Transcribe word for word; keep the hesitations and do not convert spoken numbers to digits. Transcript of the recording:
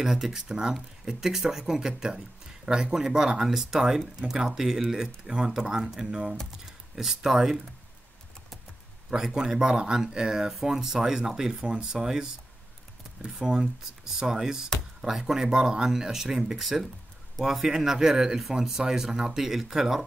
لها text، تمام. ال text راح يكون كالتالي، راح يكون عبارة عن ال style، ممكن اعطيه هون طبعا انه style راح يكون عبارة عن font size، نعطيه ال font size، ال font size راح يكون عبارة عن عشرين بكسل. وفي عندنا غير ال font size راح نعطيه ال color.